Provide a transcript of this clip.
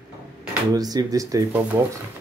You will receive this type of box.